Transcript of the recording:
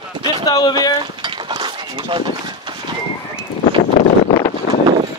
Dicht houden weer.